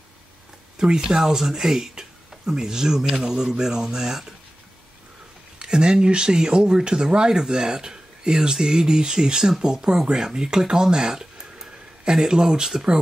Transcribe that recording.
3008. Let me zoom in a little bit on that. And then you see over to the right of that is the ADCSimple program. You click on that and it loads the program.